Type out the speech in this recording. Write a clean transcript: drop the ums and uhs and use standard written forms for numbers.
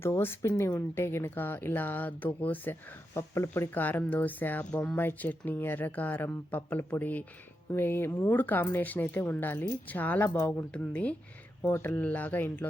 దోశ పిండి ఉంటే గనక ఇలా దోశ, పప్పుల పొడి కారం దోశ, బొంబాయి చట్నీ, ఎర్రకారం, పప్పుల పొడి, ఇవి మూడు కాంబినేషన్ అయితే ఉండాలి. చాలా బాగుంటుంది హోటల్ లాగా ఇంట్లో.